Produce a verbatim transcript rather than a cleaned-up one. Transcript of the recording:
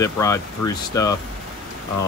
Zip rod through stuff. Um,